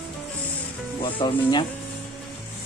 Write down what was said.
Botol minyak.